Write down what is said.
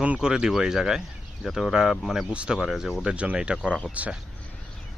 করে দিব এই জায়গায়, যাতে ওরা মানে বুঝতে পারে যে ওদের জন্য এটা করা হচ্ছে।